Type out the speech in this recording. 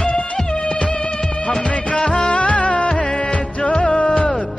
हमने कहा है जो।